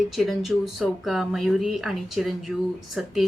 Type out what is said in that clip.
चिरंजीव सौका मयुरी आणि चिरंजीव सतीश.